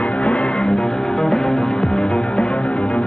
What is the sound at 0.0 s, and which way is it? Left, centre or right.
Music, left.